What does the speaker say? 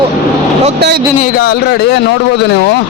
ಹೋಗ್ತಾ ಇದ್ದೀನಿ ಈಗ ಆಲ್ರೆಡಿ, ನೋಡ್ಬೋದು ನೀವು.